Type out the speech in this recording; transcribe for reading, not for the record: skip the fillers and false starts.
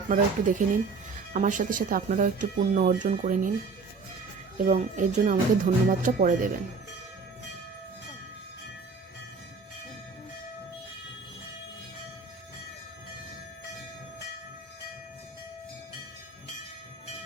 আপনারাও একটু দেখে নিন, আমার সাথে সাথে আপনারাও একটু পুণ্য অর্জন করে নিন এবং এর জন্য আমাকে ধন্যবাদটা পরে দেবেন।